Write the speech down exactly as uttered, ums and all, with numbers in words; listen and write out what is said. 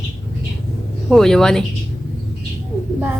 ฮู้อยู่บ่นี่ บ่